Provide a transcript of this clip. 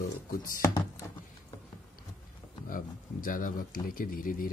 तो कुछ अब ज़्यादा वक्त लेके धीरे धीरे।